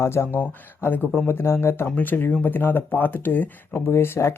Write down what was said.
ராஜாங்கம். அதுக்கப்புறம் பார்த்தீங்கன்னா தமிழ் செல்வியும் பார்த்தீங்கன்னா அதை பார்த்துட்டு ரொம்பவே ஷாக்.